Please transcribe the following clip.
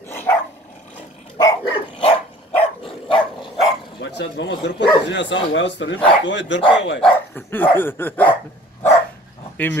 Обаче сега двама дърпат, един само лай отстрани, пък той е дърпа, лай. Еми.